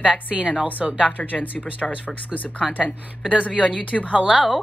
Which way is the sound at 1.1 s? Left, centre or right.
Left.